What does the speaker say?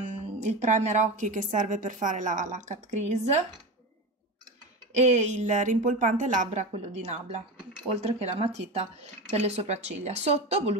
Il primer occhi che serve per fare la cut crease e il rimpolpante labbra, quello di Nabla, oltre che la matita per le sopracciglia. Sotto ho voluto